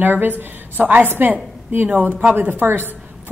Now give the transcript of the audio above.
Nervous. So I spent, you know, probably the first